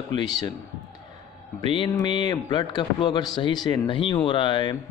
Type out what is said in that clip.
Circulation. Brain में blood का flow अगर सही से नहीं हो रहा है।